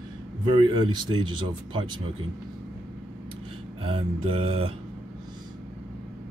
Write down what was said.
Very early stages of pipe smoking, and.